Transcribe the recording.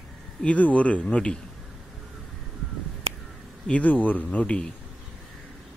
இது ஒரு நொடி. இது ஒரு நொடி.